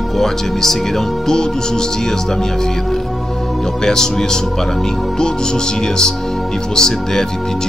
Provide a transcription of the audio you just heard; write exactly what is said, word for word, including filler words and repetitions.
Misericórdia me seguirão todos os dias da minha vida. Eu peço isso para mim todos os dias e você deve pedir.